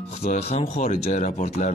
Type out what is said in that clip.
Xitoy ham xorij aeroportlarida.